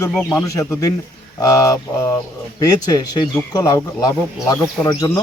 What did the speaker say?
দুর্ভোগ মানুষ এতদিন পেয়েছে, সেই দুঃখ লাঘব করার জন্য।